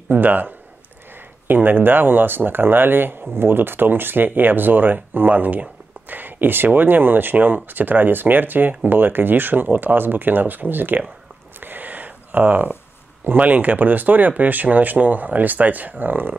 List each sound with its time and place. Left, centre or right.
0.1 s speech: right
11.6 s a sound: right
13.4 s speech: right